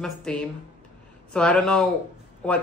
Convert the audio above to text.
Theme. So I don't know what